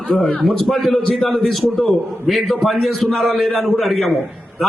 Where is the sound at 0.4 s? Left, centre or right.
Centre.